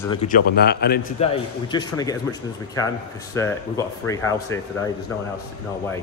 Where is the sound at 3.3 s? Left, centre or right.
Centre.